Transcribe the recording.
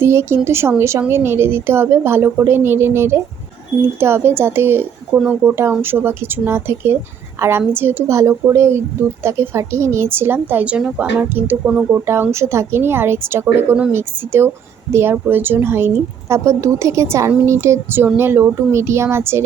দিয়ে কিন্তু সঙ্গে সঙ্গে নেড়ে দিতে হবে, ভালো করে নেড়ে নেড়ে নিতে হবে যাতে কোনো গোটা অংশ বা কিছু না থাকে। আর আমি যেহেতু ভালো করে ওই দুধটাকে ফাটিয়ে নিয়েছিলাম, তাই জন্য আমার কিন্তু কোনো গোটা অংশ থাকেনি আর এক্সট্রা করে কোনো মিক্সিতেও দেওয়ার প্রয়োজন হয়নি। তারপর 2 থেকে 4 মিনিটের জন্যে low to medium আঁচে।